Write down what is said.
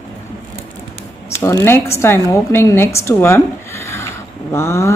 So next I'm opening next one. Wow.